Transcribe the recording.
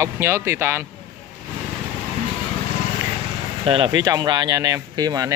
Ốc nhớt titan. Đây là phía trong ra nha anh em. Khi mà anh